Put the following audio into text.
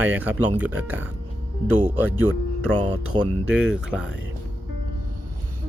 ครับลองหยุดอากาศดูหยุดรอทนดื้อคลาย